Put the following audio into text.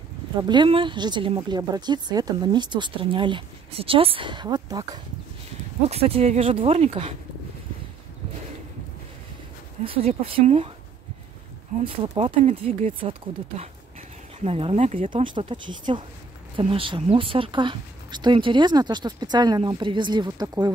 Проблемы, жители могли обратиться, это на месте устраняли. Сейчас вот так. Вот, кстати, я вижу дворника. И, судя по всему, он с лопатами двигается откуда-то. Наверное, где-то он что-то чистил. Это наша мусорка. Что интересно, то что специально нам привезли вот такой.